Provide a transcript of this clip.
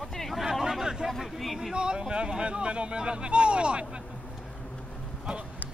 4.